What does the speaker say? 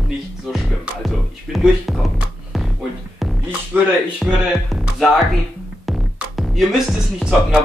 Nicht so schlimm. Also ich bin durchgekommen. Und ich würde sagen, ihr müsst es nicht zocken, aber